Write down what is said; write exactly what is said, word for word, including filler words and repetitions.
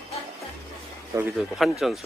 여기도 환전소.